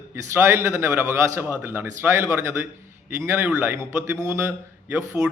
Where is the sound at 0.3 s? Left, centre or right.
Right.